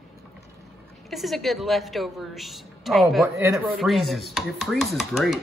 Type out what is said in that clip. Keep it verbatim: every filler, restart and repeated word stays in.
This is a good leftovers type of Oh, but and it throw together. freezes. It freezes great.